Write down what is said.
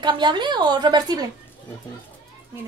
¿Cambiable o reversible? Miren.